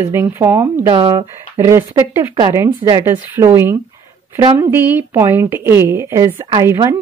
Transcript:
Is being formed. The respective currents that is flowing from the point A is I1.